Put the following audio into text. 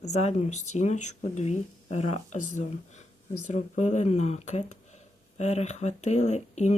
Задню стіночку дві разом. Зробили накид, перехватили і.